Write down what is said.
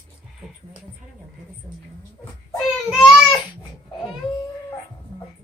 그 동영상 촬영이 안 되고 있었네요.